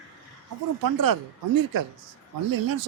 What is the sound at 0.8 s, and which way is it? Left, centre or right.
Speech, right.